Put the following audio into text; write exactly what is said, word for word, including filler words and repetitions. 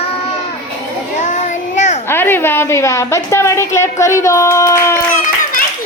અરે વાહ ભાઈ વાહ, બધા માટે ક્લેપ કરી દો.